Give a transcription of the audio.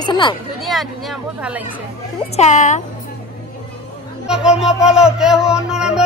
নাই? ধুনীয়া ধুনীয়া, বহুত ভাল লাগিছে। আচ্ছা। কৰ্ম।